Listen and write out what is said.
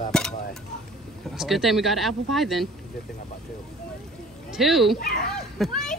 Apple pie. It's a good thing we got apple pie then. Good thing I bought two. Two?